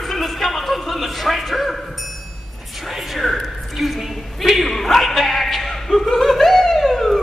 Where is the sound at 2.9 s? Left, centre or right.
Centre.